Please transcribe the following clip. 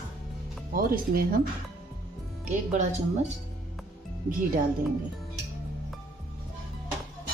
और इसमें हम 1 बड़ा चम्मच घी डाल देंगे।